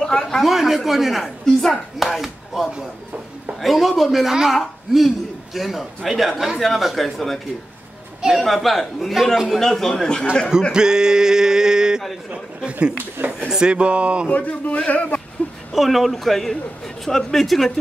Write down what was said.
Mwana ekoni na Isaac ngai. Ongo bomelanga nini? Kena. Aida kanisi yanga bakanisa ke. Mais papa, yo na muna zona nzela. Coupé. C'est bon. Oh non, luka ye. So abeti nga te.